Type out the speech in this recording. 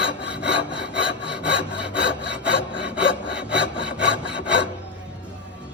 (no speech)